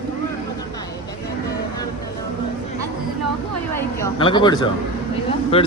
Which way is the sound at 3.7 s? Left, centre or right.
Centre.